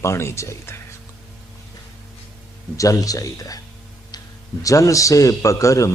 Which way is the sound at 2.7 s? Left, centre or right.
Left.